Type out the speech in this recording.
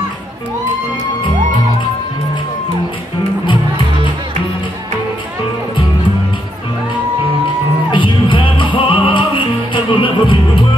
You have my heart and will never be.